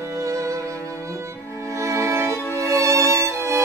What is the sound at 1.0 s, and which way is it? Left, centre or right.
Music, right.